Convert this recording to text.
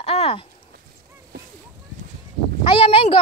Ah. Ayo menggok.